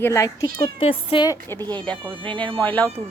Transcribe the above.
Light ঠিক করতে এসছে, এদিকে এই দেখো ড্রেনের ময়লাও তুলছে।